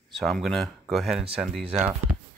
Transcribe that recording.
So I'm gonna go ahead and send these out.